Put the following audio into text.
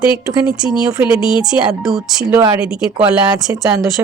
একটুখানি চিনিও ফেলে দিয়েছি, আর দুধ ছিল, আর এদিকে কলা আছে, চান্দসা।